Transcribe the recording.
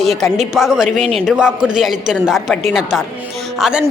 கண்டிப்பாக வருவேன் என்று வாக்குறுதி அளித்திருந்தார் பட்டினத்தார். அதன்.